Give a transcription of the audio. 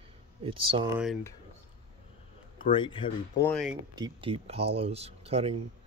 It's signed. Great heavy blank, deep, deep hollows cutting.